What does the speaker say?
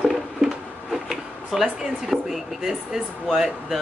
So let's get into this wig. This is what the